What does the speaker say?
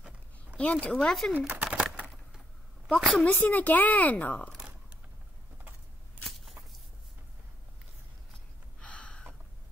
And 11. Box are missing again.